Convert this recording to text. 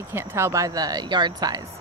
You can't tell by the yard size.